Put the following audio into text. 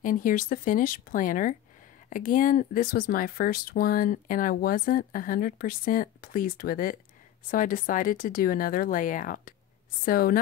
And here's the finished planner. Again, this was my first one and I wasn't 100% pleased with it, so I decided to do another layout. So not